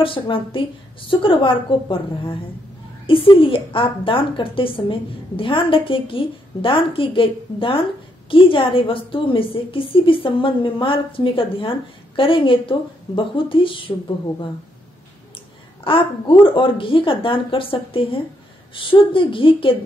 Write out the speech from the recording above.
संक्रांति शुक्रवार को पड़ रहा है, इसीलिए आप दान करते समय ध्यान रखें कि दान की जा रही वस्तुओं में से किसी भी संबंध में माँ लक्ष्मी का ध्यान करेंगे तो बहुत ही शुभ होगा। आप गुड़ और घी का दान कर सकते हैं। शुद्ध घी के।